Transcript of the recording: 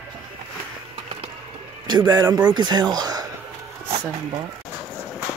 Too bad I'm broke as hell. $7.